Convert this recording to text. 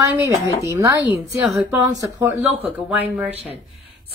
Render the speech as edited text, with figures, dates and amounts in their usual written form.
Winemaker 係點啦，然之後去幫 support local 嘅 wine merchant。